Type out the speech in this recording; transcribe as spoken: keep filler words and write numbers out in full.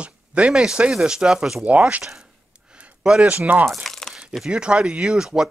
They may say this stuff is washed, but it's not. If you try to use what